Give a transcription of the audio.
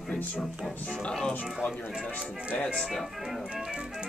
Create surplus. So just clog your intestines. Bad stuff. Yeah.